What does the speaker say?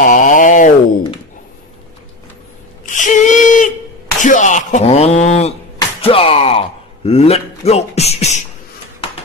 Chi cha cha, let's go.